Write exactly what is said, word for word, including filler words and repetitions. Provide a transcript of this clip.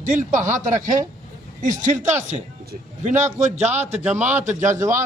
दिल पर हाथ रखें, स्थिरता से, बिना कोई जात जमात जज्बात।